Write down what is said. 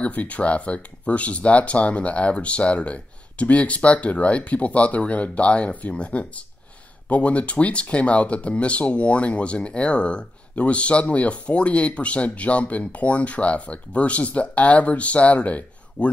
Traffic versus that time in the average Saturday. To be expected, right? People thought they were going to die in a few minutes. But when the tweets came out that the missile warning was in error, there was suddenly a 48% jump in porn traffic versus the average Saturday, where